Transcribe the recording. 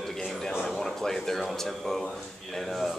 The game down. They want to play at their own tempo, and